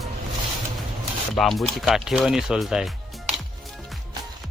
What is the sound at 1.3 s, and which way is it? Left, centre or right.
Speech, centre.